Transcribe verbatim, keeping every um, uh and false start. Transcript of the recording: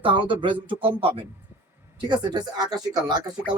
তাহলে তো ড্রেস একটু কম পাবেন, ঠিক আছে? এটা হচ্ছে আকাশি কালার, আকাশি কালার।